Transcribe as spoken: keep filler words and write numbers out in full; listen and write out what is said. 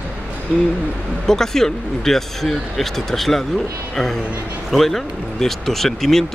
Vocación de hacer este traslado a novela de estos sentimientos.